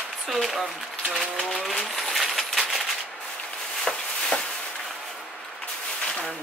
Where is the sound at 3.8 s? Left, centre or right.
Centre.